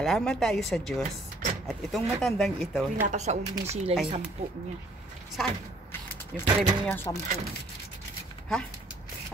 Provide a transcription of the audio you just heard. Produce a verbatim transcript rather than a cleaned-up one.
Salamat tayo sa Diyos. At itong matandang ito, Pinapasauli ni sila yung Ay. Sampu niya. Saan? Yung premyo niya, sampu. Ha?